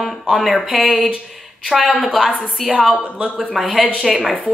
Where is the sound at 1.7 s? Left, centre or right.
Centre.